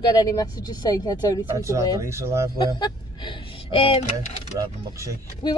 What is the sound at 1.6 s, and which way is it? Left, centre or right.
Speech, centre.